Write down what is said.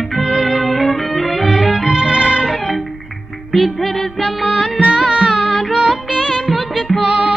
इधर जमाना रोके मुझको।